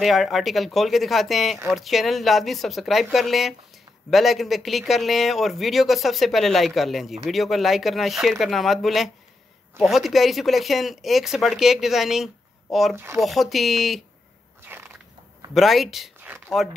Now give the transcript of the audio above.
Article खोल के दिखाते हैं और चैनल लाजमी सब्सक्राइब कर लें, बेल आइकन पे क्लिक कर लें और वीडियो को सबसे पहले लाइक कर लें जी। वीडियो को लाइक करना, शेयर करना मत भूलें। बहुत ही प्यारी सी कलेक्शन, एक से बढ़ के एक डिज़ाइनिंग और बहुत ही ब्राइट और।